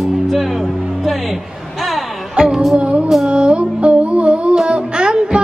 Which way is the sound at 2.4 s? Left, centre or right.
Centre.